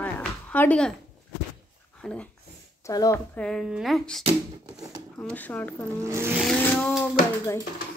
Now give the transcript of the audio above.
हट गए हट गए। चलो फिर नेक्स्ट हम स्टार्ट करेंगे। ओ गई गई।